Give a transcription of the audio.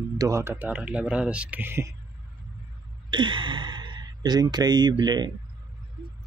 Doha, Qatar. La verdad es que es increíble.